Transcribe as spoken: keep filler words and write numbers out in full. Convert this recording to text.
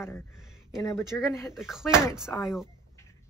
You know, but you're gonna hit the clearance aisle.